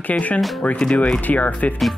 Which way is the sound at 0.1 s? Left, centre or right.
Left.